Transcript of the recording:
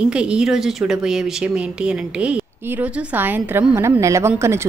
ఇంకా ఈరోజు చూడబోయే విషయం ఏంటి అని అంటే, ఈరోజు సాయంత్రం మనం నెలవంకను.